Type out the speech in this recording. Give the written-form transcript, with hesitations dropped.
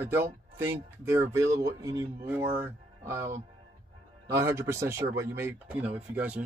I don't think they're available anymore. Not 100% sure, but you may, you know, if you guys are